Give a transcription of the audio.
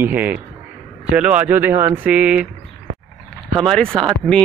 हैं। चलो आ जाओ ध्यान से। हमारे साथ में।